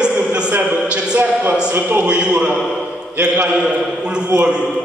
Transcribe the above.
Для себе, чи церква Святого Юра, яка є у Львові.